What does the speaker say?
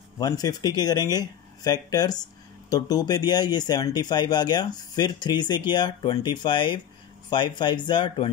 150 के करेंगे फैक्टर्स, तो 2 पे दिया ये 75 आ गया, फिर 3 से किया 25, 5 5 ज़ा।